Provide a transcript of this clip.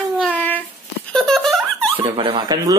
Sudah pada makan belum?